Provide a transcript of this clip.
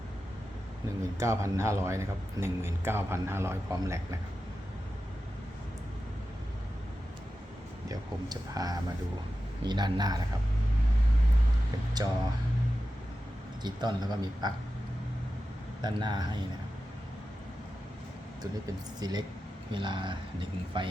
19,500 นะครับ 19,500 พร้อม rack นะครับ เดี๋ยวผมจะพามาดูนี่ด้านหน้านะครับ เป็นจอดิจิตอลแล้วก็มีปลั๊กด้านหน้าให้นะครับ ตัวนี้เป็น select เวลาดึงไฟ